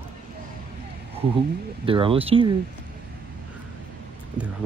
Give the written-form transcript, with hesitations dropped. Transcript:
Ooh, they're almost here. They're